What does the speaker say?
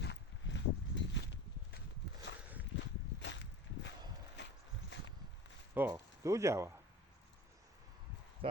O, tu działa.